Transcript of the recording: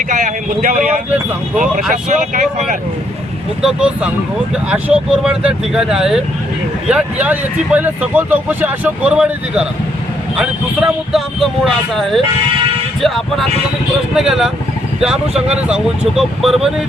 काय आहे मुद्द्यावर या? जे सांगतो, प्रशासनाला काय सांगाल? मुद्दा तो सांगतो की अशोक गोरवाडे त्या ठिकाणी आहे. याची पहिले सखोल चौकशी अशोक गोरवाडेची करा. आणि दुसरा मुद्दा आमचा मूळ असा आहे की जे आपण आता त्यांनी प्रश्न केला त्या अनुषंगाने सांगू इच्छितो, परभणी.